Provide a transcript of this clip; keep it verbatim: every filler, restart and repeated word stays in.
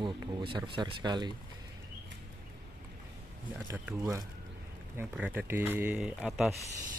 Wow, besar-besar sekali. Ini ada dua yang berada di atas.